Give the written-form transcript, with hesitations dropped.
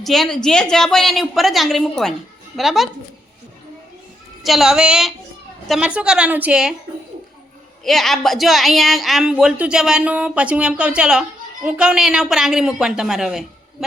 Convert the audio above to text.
જે જે જવાબ હોય ને એની ઉપર જ આંગળી મૂકવાની, બરાબર? ચલો, હવે તમારે શું કરવાનું છે? એ આ જો અહીંયા આમ બોલતું જવાનું, પછી હું એમ કહું, ચલો, હું કહું ને એના ઉપર આંગળી મૂકવાની તમારે હવે.